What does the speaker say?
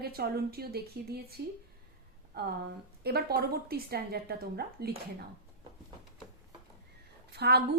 চলনটিও দেখিয়ে দিয়েছি। এবার পরবর্তী স্ট্যান্ডার্ডটা তোমরা লিখে নাও। ফাগুন।